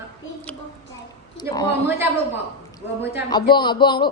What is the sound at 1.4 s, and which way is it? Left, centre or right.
Speech, centre.